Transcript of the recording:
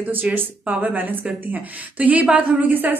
तो states power balance करती हैं। तो यही बात हम लोग इस तरह।